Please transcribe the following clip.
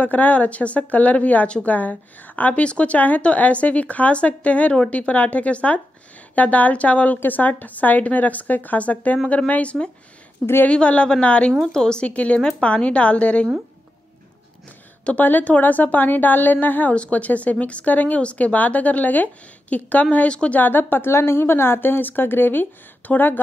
पक रहा है और अच्छा सा कलर भी आ चुका है। आप इसको चाहें तो ऐसे भी खा सकते हैं रोटी पराठे के साथ या दाल चावल के साथ साइड में रख के खा सकते हैं, मगर मैं इसमें ग्रेवी वाला बना रही हूँ तो उसी के लिए मैं पानी डाल दे रही हूँ। तो पहले थोड़ा सा पानी डाल लेना है और उसको अच्छे से मिक्स करेंगे। उसके बाद अगर लगे कि कम है, इसको ज़्यादा पतला नहीं बनाते हैं, इसका ग्रेवी थोड़ा।